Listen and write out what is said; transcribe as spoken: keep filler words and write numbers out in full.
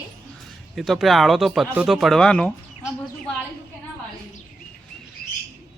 એ તો પછી આળો તો પત્તો તો પડવાનો. આ બધું વાળેલું કે ના વાળેલું?